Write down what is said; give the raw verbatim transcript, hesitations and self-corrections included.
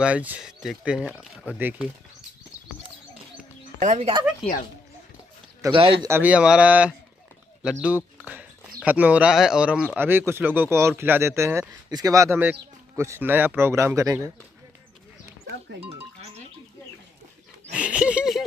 Guys देखते हैं और देखिए। तो गाइस अभी हमारा लड्डू ख़त्म हो रहा है और हम अभी कुछ लोगों को और खिला देते हैं। इसके बाद हम एक कुछ नया प्रोग्राम करेंगे।